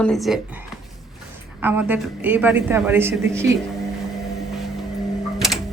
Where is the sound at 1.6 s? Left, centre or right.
Centre.